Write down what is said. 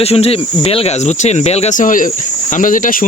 শুনছি বেল গাছ, বুঝছেন? বেল গাছে হয় আমরা যেটা।